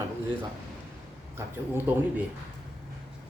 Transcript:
บักอื้อครับ ครับจะอุงตรงนี่ดี